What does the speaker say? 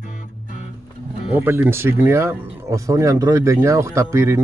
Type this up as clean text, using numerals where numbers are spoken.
Opel Insignia, οθόνη Android 9, 8 πύρινη.